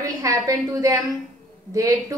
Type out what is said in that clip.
Will happen to them? They too.